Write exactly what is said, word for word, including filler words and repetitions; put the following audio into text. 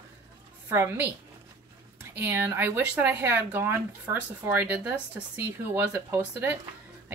from me. And I wish that I had gone first before I did this to see who it was that posted it. I